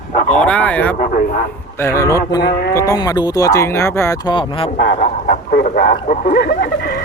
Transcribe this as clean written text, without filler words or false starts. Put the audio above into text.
พอได้ครับ แต่รถมันก็ต้องมาดูตัวจริงนะครับ ถ้าชอบนะครับ น่ารักครับเรียกรัก